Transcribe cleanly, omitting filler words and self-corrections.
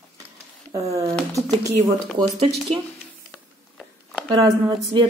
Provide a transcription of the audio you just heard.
Тут такие вот косточки разного цвета.